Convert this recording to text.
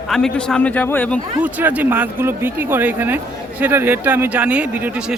আমি একটু সামনে যাব এবং খুচরা যে মাছগুলো বিক্রি করে এখানে সেটা রেটটা আমি জানিয়ে ভিডিওটি শেষ।